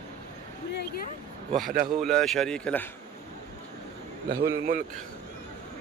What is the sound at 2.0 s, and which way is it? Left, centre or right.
Speech, centre.